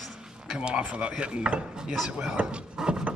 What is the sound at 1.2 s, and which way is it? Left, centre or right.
Wood, right.